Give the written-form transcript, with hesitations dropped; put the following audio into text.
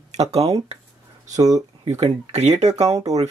account. So you can create an account, or if